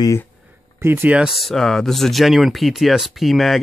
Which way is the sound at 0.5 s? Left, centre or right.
Right.